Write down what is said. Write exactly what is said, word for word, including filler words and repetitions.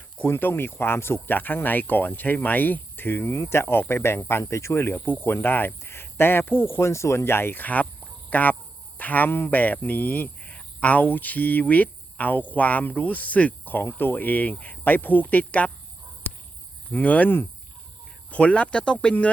คุณต้องมีความสุขจากข้างในก่อนใช่ไหม ถึงจะออกไปแบ่งปันไปช่วยเหลือผู้คนได้ แต่ผู้คนส่วนใหญ่ครับกลับทำแบบนี้ เอาชีวิต เอาความรู้สึกของตัวเอง ไปผูกติดกับ เงิน ผลลัพธ์จะต้องเป็นเงิน